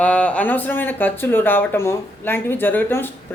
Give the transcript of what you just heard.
అనవసరమైన ఖర్చులు రావటము లాంటివి జరగటం.